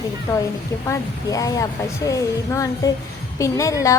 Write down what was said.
കേട്ടോ, എനിക്ക് മതിയായി. അപ്പം ശരി എന്ന് പറഞ്ഞിട്ട് പിന്നെ എല്ലാ.